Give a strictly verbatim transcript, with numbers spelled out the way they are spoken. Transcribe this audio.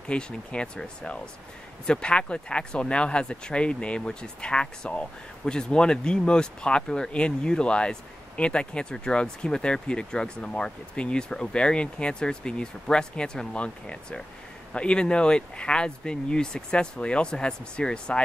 In cancerous cells. And so paclitaxel now has a trade name, which is Taxol, which is one of the most popular and utilized anti-cancer drugs, chemotherapeutic drugs in the market. It's being used for ovarian cancer, it's being used for breast cancer and lung cancer. Now, even though it has been used successfully, it also has some serious side